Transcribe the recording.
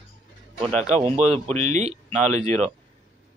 போட்டாக்கா 9.40.